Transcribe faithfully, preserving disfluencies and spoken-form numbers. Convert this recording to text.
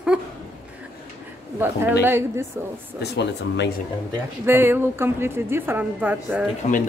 But I like this also. This one is amazing, and they actually come, they look completely different, but uh, they come in.